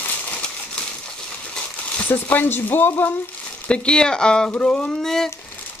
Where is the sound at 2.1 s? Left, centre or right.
Left.